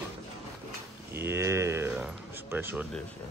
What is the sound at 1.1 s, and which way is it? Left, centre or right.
Speech, centre.